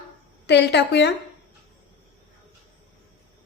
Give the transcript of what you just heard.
तेल टाकूया.